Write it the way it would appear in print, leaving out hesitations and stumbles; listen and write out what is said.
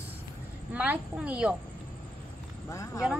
Michael y yo. Yo no.